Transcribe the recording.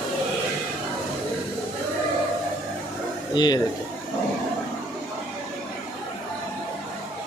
ये देखिए।